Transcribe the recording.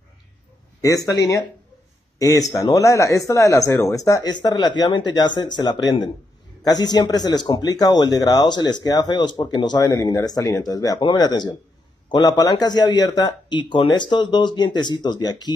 Esta línea, esta, no la de la, esta la del acero, esta relativamente ya se la prenden. Casi siempre se les complica o el degradado se les queda feo, es porque no saben eliminar esta línea. Entonces vea, pónganme atención. Con la palanca así abierta y con estos dos dientecitos de aquí.